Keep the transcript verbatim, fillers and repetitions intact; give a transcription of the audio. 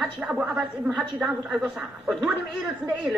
Haji Abu Abbas ibn Haji Davud al-Gossara. Und nur dem Edelsten der Edlen.